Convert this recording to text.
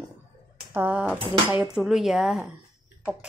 Beli sayur dulu ya. Oke.